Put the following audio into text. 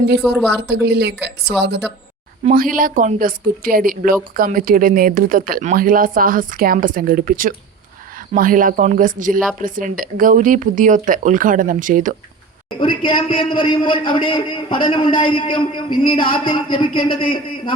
24 വാർത്തകളിലേക്ക് സ്വാഗതം. മഹിളാ കോൺഗ്രസ് കുറ്റ്യാടി ബ്ലോക്ക് കമ്മിറ്റിയുടെ നേതൃത്വത്തിൽ മഹിളാ സാഹസ് ക്യാമ്പ് സംഘടിപ്പിച്ചു. മഹിളാ കോൺഗ്രസ് ജില്ലാ പ്രസിഡന്റ് ഗൗരി പുതിയോത്ത് ഉദ്ഘാടനം ചെയ്തു. ഒരു ക്യാമ്പ് എന്ന് പറയുമ്പോൾ അവിടെ പഠനമുണ്ടായിരിക്കും. പിന്നീട് ആദ്യം ലഭിക്കേണ്ടത്.